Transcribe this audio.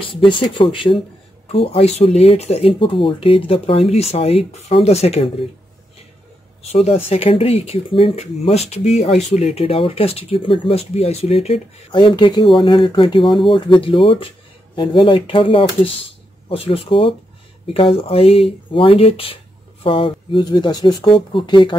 Its basic function to isolate the input voltage, the primary side, from the secondary. So the secondary equipment must be isolated. Our test equipment must be isolated. I am taking 121 volt with load, and when I turn off this oscilloscope, because I wind it for use with oscilloscope to take